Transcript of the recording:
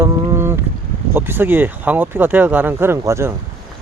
호피석이 황호피가 되어가는 그런 과정.